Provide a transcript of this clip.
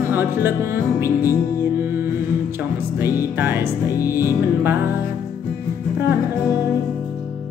ឲ្យភ្លឹកវិញ្ញាណចង់ស្ដីតែស្ដីមិនបានប្រាណអើយ។